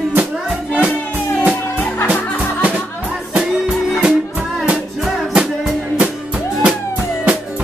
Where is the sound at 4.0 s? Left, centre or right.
Centre.